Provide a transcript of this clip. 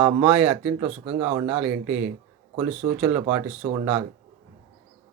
అమ్మాయి అత్తింట్లో సుఖంగా ఉండాలి అంటే కొన్ని సూచనలు పాటిస్తూ ఉండాలి.